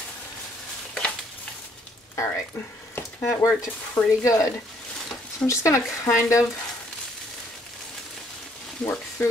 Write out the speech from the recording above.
All right, that worked pretty good. So I'm just going to kind of work through.